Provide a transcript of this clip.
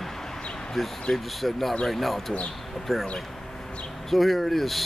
They just said not right now to them, apparently. So here it is,